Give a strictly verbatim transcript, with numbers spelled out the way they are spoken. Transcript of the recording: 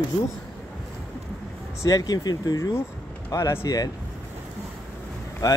Toujours. C'est elle qui me filme toujours. Voilà, c'est elle.